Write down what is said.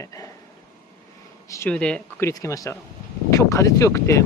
支柱でくくりつけました。今日風強くて。